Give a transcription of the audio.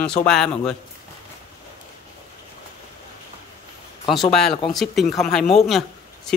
Số 3 mọi người. Con số 3 là con Sitting 021 nha.